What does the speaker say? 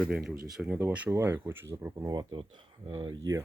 Добрий день, друзі. Сьогодні до вашої уваги хочу запропонувати, от є.